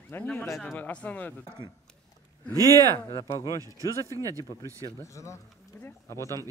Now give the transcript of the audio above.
Да нет, это основной этот. Не, это погромче. Что за фигня, типа, при всех, да? Жена. Где? А потом.